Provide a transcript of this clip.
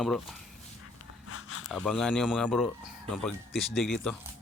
Bro. Abangan niyo mga bro ng pagtisdig dito.